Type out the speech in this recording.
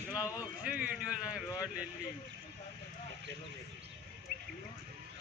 Video ना road ले ली।